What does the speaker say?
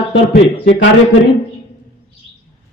तर्फे ते कार्य करीन.